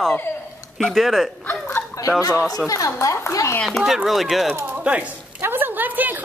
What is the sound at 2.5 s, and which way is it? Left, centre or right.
Speech, left.